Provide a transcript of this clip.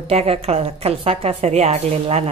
ರೊಟ್ಯಾಗ ಕಲ್ಸಾಕ ಸರಿ ಆಗಲಿಲ್ಲ.